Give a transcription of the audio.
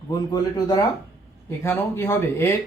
গুণ করলে টু দ্বারা এখানেও কি হবে? 8।